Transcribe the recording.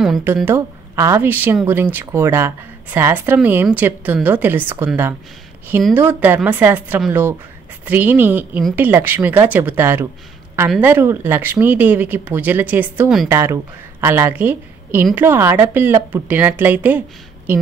ఉంటుందో ఆ విషయం గురించి కూడా శాస్త్రం ఏం చెప్తుందో తెలుసుకుందాం. హిందూ ధర్మశాస్త్రంలో స్త్రీని ఇంటి లక్ష్మిగా చెబుతారు. అందరూ లక్ష్మీదేవికి పూజలు చేస్తూ ఉంటారు. అలాగే ఇంట్లో ఆడపిల్ల పుట్టినట్లయితే.